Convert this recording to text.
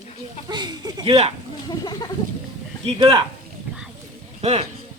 गिळा, गिगळा. हां.